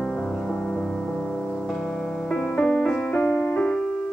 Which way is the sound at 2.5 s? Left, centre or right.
Left.